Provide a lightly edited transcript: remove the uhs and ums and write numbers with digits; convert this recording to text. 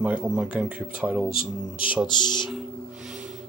All my GameCube titles and such.